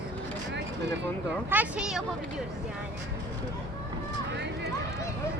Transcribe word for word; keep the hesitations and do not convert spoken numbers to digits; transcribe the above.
Telefonu da al. Her şeyi yapabiliyoruz yani.